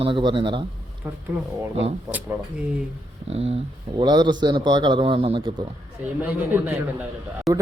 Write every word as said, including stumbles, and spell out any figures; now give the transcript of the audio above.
എന്നൊക്കെ പറഞ്ഞിരുന്നടാ. പർപ്പിളോ? ഓളാ ഡ്രസ്സ് തന്നെ ഇപ്പോൾ ആ കളർ വേണം എന്നൊക്കെ ഇപ്പോൾ. സെയിം ആയി കഴിഞ്ഞാൽ.